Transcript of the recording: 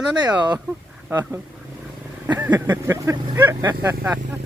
Na na, oh.